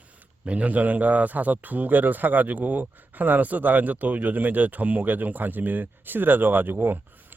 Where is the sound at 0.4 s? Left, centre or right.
Right.